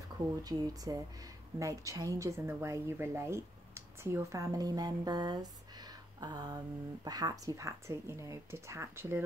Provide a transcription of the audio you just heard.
Called you to make changes in the way you relate to your family members. Perhaps you've had to, detach a little.